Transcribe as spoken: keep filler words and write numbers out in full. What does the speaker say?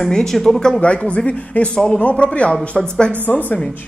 Semente em todo que é lugar, inclusive em solo não apropriado. Está desperdiçando semente.